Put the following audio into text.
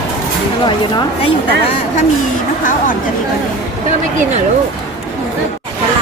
อร่อยอยู่เนาะ ได้อยู่แต่ว่าถ้ามีมะพร้าวอ่อนจะดีกว่านี้ ก็ไม่กินเหรอลูก